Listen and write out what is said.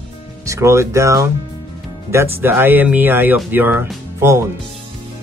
Scroll it down. That's the IMEI of your phone.